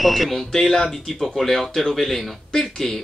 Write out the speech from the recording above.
Pokémon Tela di tipo coleottero veleno. Perché